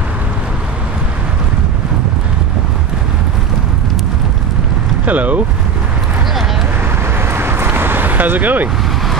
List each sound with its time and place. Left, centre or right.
5.0 s vehicle: right
7.2 s vehicle: right